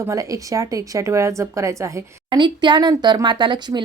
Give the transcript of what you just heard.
तुम्हाला 108 108 वेळा जप करायचा आहे आणि त्यानंतर माता लक्ष्मीला.